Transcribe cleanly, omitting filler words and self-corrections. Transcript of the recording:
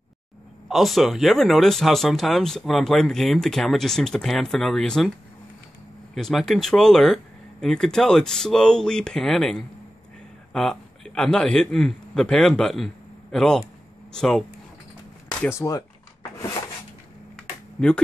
Also, you ever notice how sometimes when I'm playing the game, the camera just seems to pan for no reason? Here's my controller, and you can tell it's slowly panning. I'm not hitting the pan button at all. So, guess what? New